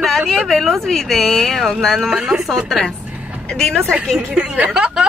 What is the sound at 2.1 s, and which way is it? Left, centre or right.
Speech, centre.